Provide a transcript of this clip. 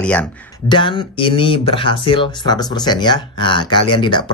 Kalian. Dan ini berhasil 100% ya. Nah, kalian tidak